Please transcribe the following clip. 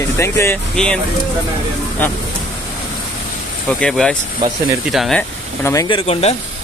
Thank you. Okay guys, பஸ்ஸை நிறுத்திட்டாங்க. இப்போ நம்ம எங்கே இருக்கோண்டா?